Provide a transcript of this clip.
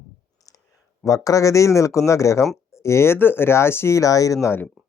വക്രഗതിയിൽ നിൽക്കുന്ന ഗ്രഹം ഏത് രാശിയിലായിരുന്നാലും.